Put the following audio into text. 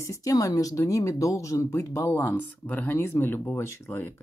Система, между ними должен быть баланс в организме любого человека.